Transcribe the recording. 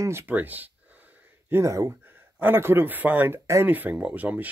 Sainsbury's, you know, and I couldn't find anything what was on my